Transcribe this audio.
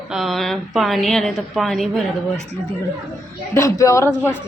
पाणी आले तर पाणी भरत बसले तिकडं, डब्यावरच बसले.